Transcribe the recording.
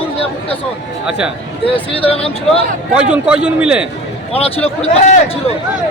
Miyapur station. আচ্ছা। সিঁড়ি নাম ছিল। কয়জন কয়জন মিলে? ওরা ছিল 20-25 জন ছিল।